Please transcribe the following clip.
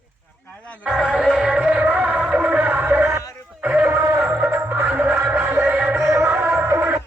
काय झालं?